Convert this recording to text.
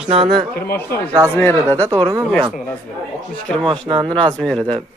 Mashinani Kirmoshina. Razmerida, to'g'rimi bu ham? Razmeri 60. Kirmoshinani razmerida.